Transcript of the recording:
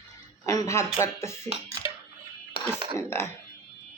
আমি ভাত বাড়তেছি। বিসমিল্লাহ।